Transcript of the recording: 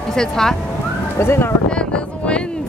You said it's hot? Was it not recording? And there's wind.